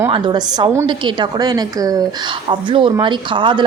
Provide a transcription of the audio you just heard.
அதோட சவுண்டு கேட்டால் கூட எனக்கு அவ்வளோ ஒரு மாதிரி காதில்.